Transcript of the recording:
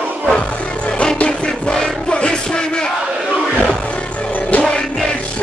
I'm looking back and screaming, hallelujah. One nation.